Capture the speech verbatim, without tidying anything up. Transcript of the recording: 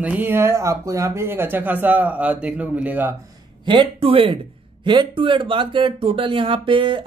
नहीं है, आपको यहाँ पे एक अच्छा खासा देखने को मिलेगा। Head to head head to head बात करें टोटल यहाँ पे।